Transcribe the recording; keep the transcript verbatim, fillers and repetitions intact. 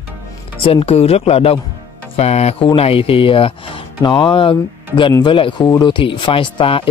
Dân cư rất là đông và khu này thì nó gần với lại khu đô thị Five Star.